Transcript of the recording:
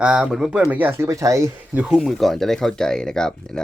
เหมือนเพื่อนๆเหมือนกันซื้อไปใช้ดูคู่มือก่อนจะได้เข้าใจนะครับนะ